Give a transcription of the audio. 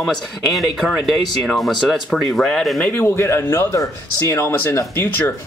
Almas and a current day Cien Almas, so that's pretty rad. And maybe we'll get another Cien Almas in the future.